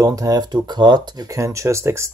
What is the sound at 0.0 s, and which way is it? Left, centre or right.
Speech, right.